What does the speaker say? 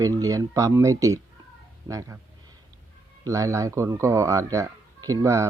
เป็นเหรียญปั๊มไม่ติด นะครับ หลายๆคนก็อาจจะคิดว่า